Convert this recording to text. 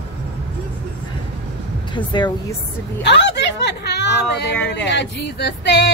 Because there used to be. Oh, there's one. Oh, there it is. Jesus, thank.